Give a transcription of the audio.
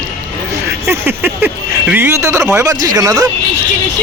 রিভিউতে তোর ভয় পাচ্ছিস কেন তো?